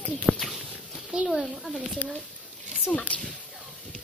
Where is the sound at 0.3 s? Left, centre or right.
Centre.